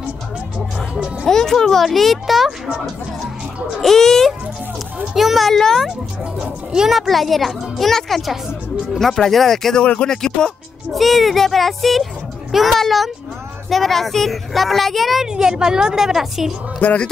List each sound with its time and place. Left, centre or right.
0.7 s music: right
1.2 s speech: centre
3.8 s a child's voice: centre
5.1 s speech: centre
5.5 s speech: centre
10.9 s speech: centre
15.2 s a woman's voice: centre
16.8 s speech: left